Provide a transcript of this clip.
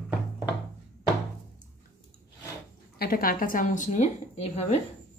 একটা কাঁটা চামচ নিয়ে এইভাবে।